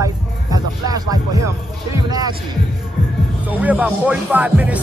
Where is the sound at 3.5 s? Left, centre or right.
Centre.